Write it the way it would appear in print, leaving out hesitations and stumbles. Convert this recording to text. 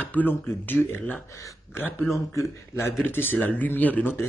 Rappelons que Dieu est là. Rappelons que la vérité, c'est la lumière de notre.